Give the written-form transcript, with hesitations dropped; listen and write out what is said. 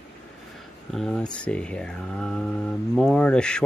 Let's see here. More to